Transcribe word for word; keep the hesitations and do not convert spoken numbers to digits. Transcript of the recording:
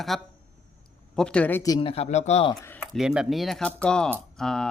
นะครับ พบเจอได้จริงนะครับ แล้วก็เหรียญแบบนี้นะครับก็